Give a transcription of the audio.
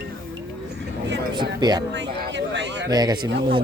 18 แม่ก็สิหมื่น